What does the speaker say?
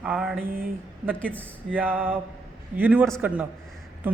आणि नक्कीच या युनिवर्सकडनं.